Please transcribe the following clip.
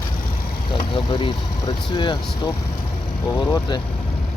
Так, габарит працює, стоп, повороти.